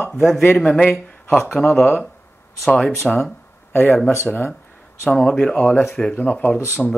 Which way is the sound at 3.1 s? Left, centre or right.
Centre.